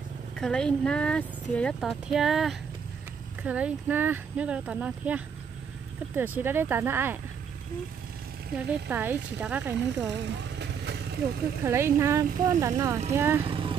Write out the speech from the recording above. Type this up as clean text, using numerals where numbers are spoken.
Khởi lấy na xía nhớ tỏ thia khởi lấy na nhớ tỏ nó thia cái từ chỉ đã để tả nó ai nhớ để tả chỉ đã các cái nó rồi rồi cứ khởi lấy na bốn đã nọ thia.